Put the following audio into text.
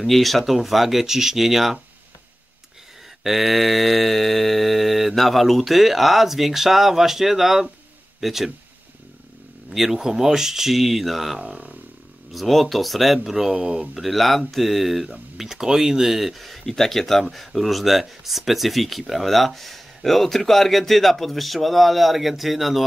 Zmniejsza tą wagę ciśnienia na waluty, a zwiększa właśnie na, wiecie, nieruchomości, na złoto, srebro, brylanty, bitcoiny i takie tam różne specyfiki, prawda? No, tylko Argentyna podwyższyła, no ale Argentyna, no.